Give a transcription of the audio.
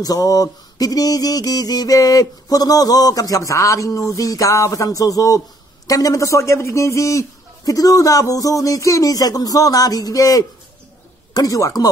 So, ピテニジキジベ、フォトノゾカプサカプサリヌジカパサンソソ、カミナメタソケブティキジ、フィトヌダブソニキミセコムソナリベ。こんにちは、こんばんは。